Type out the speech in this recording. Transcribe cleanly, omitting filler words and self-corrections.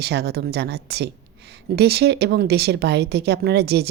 স্বাগতম জানাচ্ছি। দেশের এবং দেশের বাইরে থেকে আপনারা যে